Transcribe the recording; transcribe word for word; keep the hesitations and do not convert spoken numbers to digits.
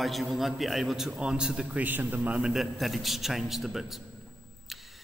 You will not be able to answer the question the moment that, that it's changed a bit.